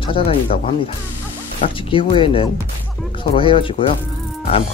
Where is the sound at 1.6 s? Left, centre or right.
Centre.